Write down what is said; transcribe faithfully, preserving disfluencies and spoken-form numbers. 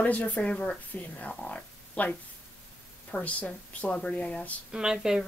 What is your favorite female art? Like, person, celebrity, I guess. My favorite.